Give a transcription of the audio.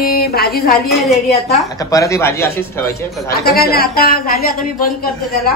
भाजी झाली आहे रेडी आता. आता परत ही भाजी अशीच ठेवायची आहे का झाली? आता काय नाही, आता झाली, आता मी बंद करते त्याला.